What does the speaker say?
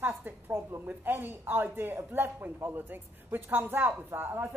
Fantastic problem with any idea of left-wing politics which comes out with that. And I